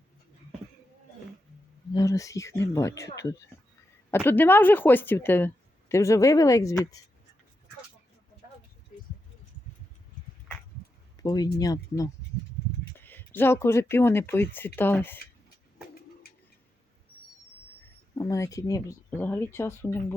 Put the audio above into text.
Зараз їх не бачу тут. А тут нема вже хостів тебе? Ти вже вивела їх звідси? Понятно. Жалко, вже піони повідцвітались. У мене ті дні взагалі часу не було.